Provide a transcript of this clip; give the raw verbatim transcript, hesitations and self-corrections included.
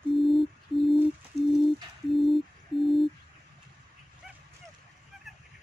(no speech)